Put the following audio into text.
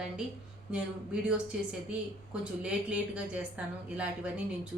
అండి. నేను వీడియోస్ చేసేది కొంచెం లేట్గా చేస్తాను. ఇలాంటివన్నీ నేను.